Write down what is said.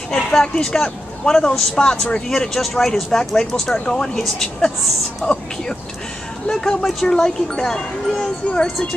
In fact, he's got one of those spots where if you hit it just right, his back leg will start going. He's just so cute. Look how much you're liking that. Yes, you are such a